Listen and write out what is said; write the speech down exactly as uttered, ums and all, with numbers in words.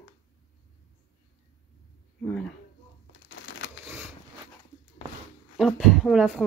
Voilà. Hop, on la franchit.